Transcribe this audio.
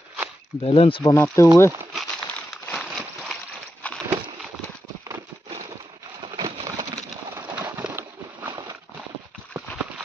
Balance बनाते हुए।